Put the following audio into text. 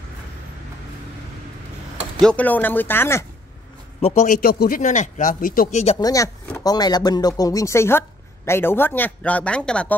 Vô cái lô 58 nè. Một con Echo Cruise nữa nè, rồi bị tuột dây giật nữa nha. Con này là bình đồ cùng nguyên si hết, đầy đủ hết nha. Rồi bán cho bà con.